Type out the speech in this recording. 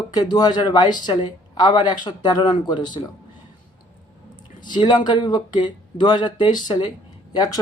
বিপক্ষে 2022 সালে আবার 113 রান করেছিল। শ্রীলঙ্কার বিপক্ষে 2023 সালে 100।